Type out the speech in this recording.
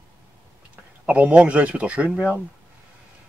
Aber morgen soll es wieder schön werden.